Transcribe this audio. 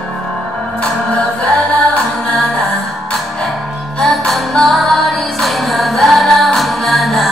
Havana, ooh, na, na. At the parties in Havana, ooh, na, na.